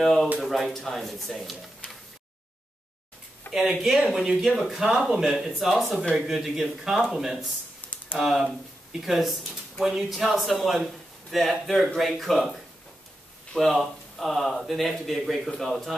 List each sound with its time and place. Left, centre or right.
0.0 s speech: centre
3.5 s speech: centre
7.8 s typing: left
8.2 s speech: centre